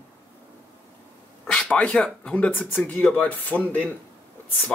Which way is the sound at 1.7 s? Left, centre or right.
Centre.